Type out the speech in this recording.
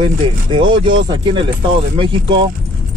De hoyos aquí en el Estado de México.